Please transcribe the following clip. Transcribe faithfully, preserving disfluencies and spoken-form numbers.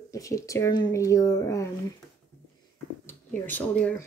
If you turn your um, your soldier.